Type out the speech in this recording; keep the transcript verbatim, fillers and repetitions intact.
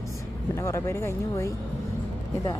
പിന്നെ കുറേ പേര് കഴിഞ്ഞു പോയി. ഇതാണ്.